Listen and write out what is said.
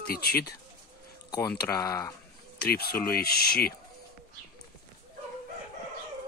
Insecticid contra tripsului și.